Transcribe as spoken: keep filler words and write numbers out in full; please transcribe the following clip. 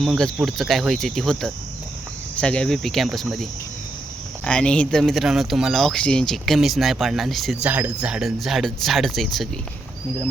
मगच पुढचं काय व्हायचं ते होतं सगळ्या व्ही पी कॅम्पसमध्ये. आणि इथं मित्रांनो, तुम्हाला ऑक्सिजनची कमीच नाही पडणार. नुसती झाडं झाडं झाडं झाडच आहेत सगळी. इकडं.